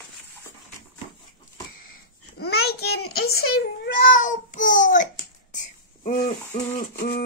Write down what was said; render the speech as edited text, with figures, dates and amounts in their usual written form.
Megan is a robot.